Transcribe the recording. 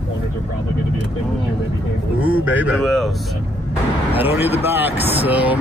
Ooh, baby. Who else? I don't need the box, so.